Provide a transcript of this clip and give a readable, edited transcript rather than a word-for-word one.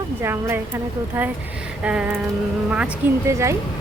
যে আমরা এখানে কোথায় মাছ কিনতে যাই।